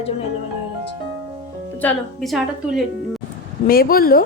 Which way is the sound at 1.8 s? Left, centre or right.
Centre.